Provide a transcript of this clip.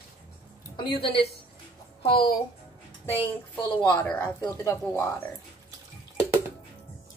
I'm using this whole thing full of water. I filled it up with water.